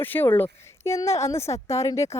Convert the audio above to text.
ഉള്ളൂ. എന്നാൽ അന്ന് സത്താറിന്റെ.